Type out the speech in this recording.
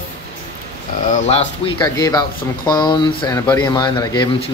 Last week I gave out some clones, and a buddy of mine that I gave them to